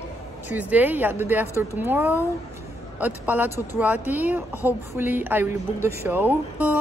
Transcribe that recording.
Tuesday, yeah, the day after tomorrow, at Palazzo Turati. Hopefully I will book the show.